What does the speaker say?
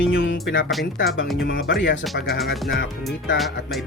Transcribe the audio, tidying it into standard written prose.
Inyong pinapakintab ang inyong mga barya sa paghahangad na kumita at